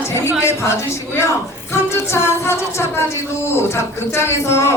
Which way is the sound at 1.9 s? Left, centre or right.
Left.